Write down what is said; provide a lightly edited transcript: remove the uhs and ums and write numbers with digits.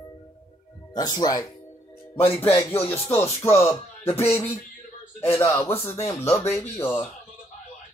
That's right. Moneybagg Yo, you're still a scrub. The baby. And what's his name? Love Baby or...